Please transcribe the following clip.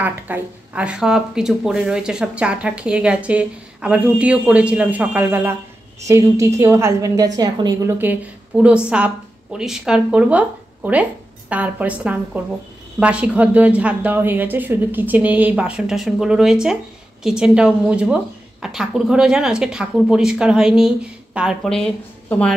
আটকাই। আর সব কিছু পড়ে রয়েছে, সব চাটা খেয়ে গেছে। আবার রুটিও করেছিলাম সকালবেলা, সেই রুটি খেয়েও হাজব্যান্ড গেছে। এখন এগুলোকে পুরো সাফ পরিষ্কার করব, করে তারপরে স্নান করব। বাসি ঘর দুয়ার ঝাড় দেওয়া হয়ে গেছে, শুধু কিচেনে এই বাসন টাসনগুলো রয়েছে, কিচেনটাও মুছবো। আর ঠাকুর ঘরেও জানো আজকে ঠাকুর পরিষ্কার হয়নি, তারপরে তোমার।